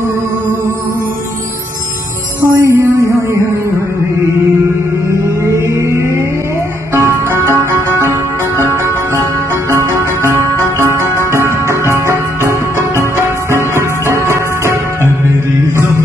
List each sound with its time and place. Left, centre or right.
2.4 s music: right
5.2 s music: right
6.9 s music: right
11.4 s music: left
11.9 s music: right
13.7 s music: right